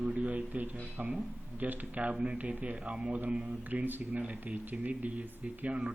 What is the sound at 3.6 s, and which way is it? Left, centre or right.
Speech, right.